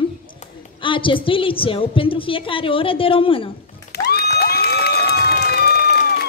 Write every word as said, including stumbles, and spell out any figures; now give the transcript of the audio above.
A acestui liceu pentru fiecare oră de română.